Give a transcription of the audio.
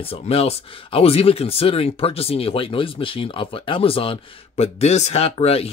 Something else. I was even considering purchasing a white noise machine off of Amazon, but this hack right